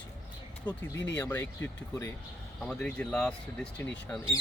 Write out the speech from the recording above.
প্রতিদিনই আমরা একটু একটু করে আমাদের এই যে লাস্ট ডেস্টিনেশন, এই।